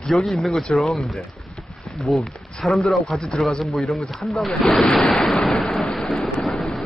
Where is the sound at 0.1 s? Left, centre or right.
Centre.